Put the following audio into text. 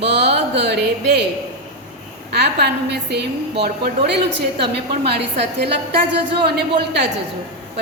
બ ગળે બે. આ પાનું મેં સેમ બોર્ડ પર દોરેલું છે. તમે પણ મારી સાથે લખતા જજો અને બોલતા જજો.